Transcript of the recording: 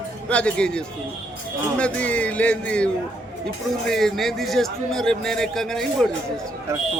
రాజకీయం చేస్తున్నారు. ఉన్నది లేనిది ఇప్పుడు ఉంది నేను తీసేస్తున్నా, రేపు నేను ఎక్కంగానే ఇంకోటి తీసేస్తున్నా. కరెక్ట్.